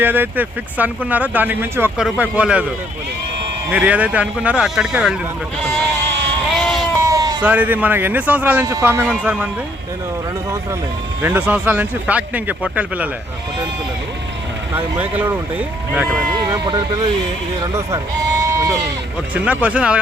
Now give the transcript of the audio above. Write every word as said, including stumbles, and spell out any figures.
ఏదైతే ఫిక్స్ అనుకున్నారో దానికి మించి ఒక్క రూపాయి పోలేదు. మీరు ఏదైతే అనుకున్నారో అక్కడికే వెళ్ళింది ప్రతి పిల్ల. సార్, ఇది మనకి ఎన్ని సంవత్సరాల నుంచి ఫార్మింగ్ ఉంది సార్ మనది? నేను రెండు సంవత్సరాలు అయింది. రెండు సంవత్సరాల నుంచి ఫ్యాక్టింగ్ పొట్టేలు పిల్లలే. పొట్టేలు పిల్లలు. నాకు మేకలు కూడా ఉంటాయి. మేకలు. మేము పొట్టేలు పిల్లలు ఇది- ఇది రెండోసారి. ఒక చిన్న క్వశ్చన్.